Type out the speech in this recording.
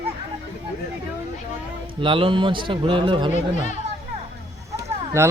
লালন মঞ্চটা ঘুরে এলে ভালো হতো না? লালন।